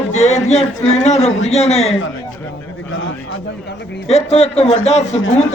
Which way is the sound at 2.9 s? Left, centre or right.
Left.